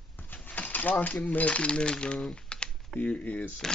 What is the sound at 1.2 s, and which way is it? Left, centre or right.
Coin, left.